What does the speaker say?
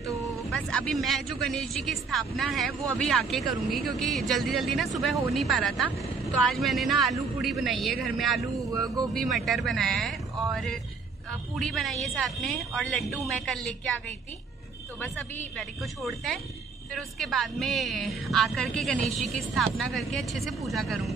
तो बस अभी मैं जो गणेश जी की स्थापना है वो अभी आके करूँगी, क्योंकि जल्दी जल्दी ना सुबह हो नहीं पा रहा था। तो आज मैंने ना आलू पूड़ी बनाई है घर में, आलू गोभी मटर बनाया है और पूड़ी बनाई है साथ में, और लड्डू मैं कल लेके आ गई थी। तो बस अभी वैदिक को छोड़ते हैं, फिर उसके बाद में आकर के गणेश जी की स्थापना करके अच्छे से पूजा करूँगी।